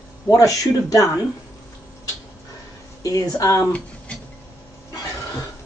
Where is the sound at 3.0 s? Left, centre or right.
Left.